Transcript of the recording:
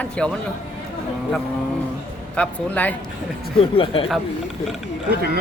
เขียวมันอยู่ ครับ ครับศูนย์ไร ครับ พูดถึง